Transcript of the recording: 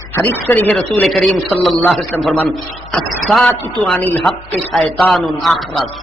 হাদিস শরীফে রাসূল করিম সাল্লাল্লাহু আলাইহি ওয়াসাল্লাম ফরমান, আস-সাকিতু আনিল হাক্কি শায়তানুন আখরাস।